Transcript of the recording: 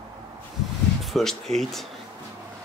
First aid.